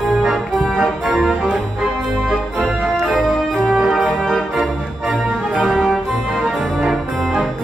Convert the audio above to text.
(no speech)